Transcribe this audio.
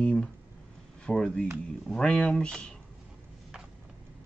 For the Rams.